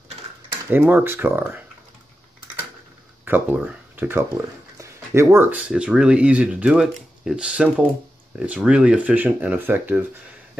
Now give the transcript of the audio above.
A Markz car. Coupler to coupler. It works. It's really easy to do it. It's simple. It's really efficient and effective.